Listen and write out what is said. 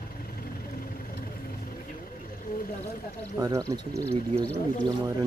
હરણ છે, વીડિયો છે, વિડીયોમાં હરણ.